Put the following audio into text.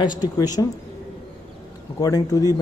Next equation, according to the